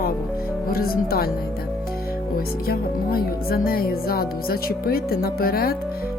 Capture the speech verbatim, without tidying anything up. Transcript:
Горизонтальна йде. Ось, я маю за неї ззаду зачепити наперед.